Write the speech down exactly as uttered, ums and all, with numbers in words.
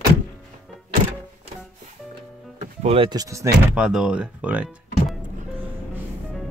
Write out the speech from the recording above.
Pogledajte što snega pada ovde, pogledajte.